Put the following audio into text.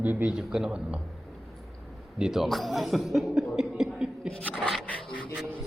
Bibidyo ka naman, no? Dito ako.